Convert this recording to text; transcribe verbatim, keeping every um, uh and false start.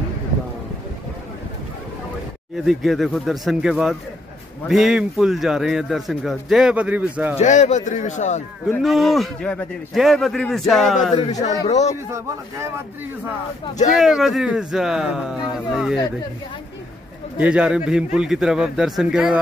ये दिख गए देखो दर्शन के बाद भीम पुल जा रहे हैं दर्शन का। जय बद्री विशाल, जय बद्री विशाल। गुन्नू जय बद्री विशाल, जय बद्री विशाल, जय बद्री विशाल ब्रो, जय बद्री विशाल। ये देखिए ये जा रहे हैं भीम पुल की तरफ अब दर्शन के बाद।